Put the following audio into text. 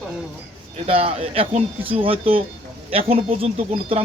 এটা এখন কিছু হয়তো এখনো পর্যন্ত কোনো ত্রাণ।